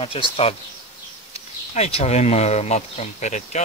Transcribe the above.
Acest stadiu. Aici avem matcă împerecheată.